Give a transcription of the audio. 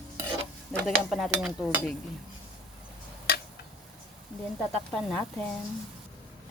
Dagdagan pa natin yung tubig. Then, tatakpan natin.